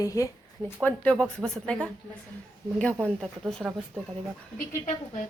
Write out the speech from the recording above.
हे आणि कोणते बॉक्स बसत नाही का? मग घ्या कोणता तर दुसरा बसतोय का ते बघा. तिकीट टाकू काय?